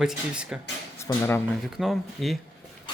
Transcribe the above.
Батьківська з панорамним вікном і.